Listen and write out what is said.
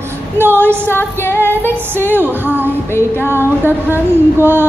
愛撒野的小孩被教得很乖。